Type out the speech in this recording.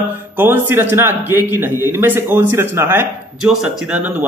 कौन सी रचना अज्ञेय की नहीं है? इनमें से कौन सी रचना है जो सच्चिदानंद